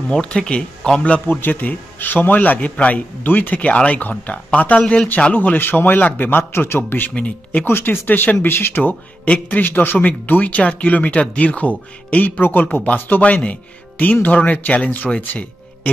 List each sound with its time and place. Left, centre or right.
0.1 s speech: centre
1.2 s a man's voice: left
4.7 s speech: centre
5.3 s a man's voice: left
9.2 s a man's voice: left
9.7 s speech: left
9.9 s a man's voice: left